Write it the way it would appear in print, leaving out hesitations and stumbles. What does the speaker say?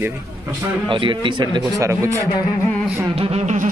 और ये T shirt देखो सारा कुछ।